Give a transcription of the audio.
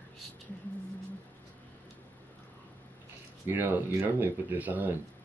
You know, you normally put this on.